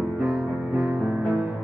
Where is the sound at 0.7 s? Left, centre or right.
Right.